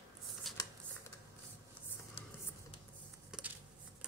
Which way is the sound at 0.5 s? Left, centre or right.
Centre.